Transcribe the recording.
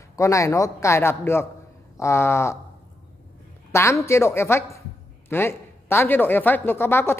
Con này nó cài đặt được 8 chế độ effect. Đấy, 8 chế độ effect nó các bác có.